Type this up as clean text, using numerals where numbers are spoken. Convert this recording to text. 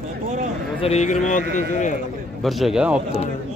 Bozor 26 dan so'rayapti. Bir joyga optim.